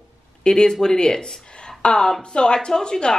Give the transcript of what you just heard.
It is what it is. So I told you guys.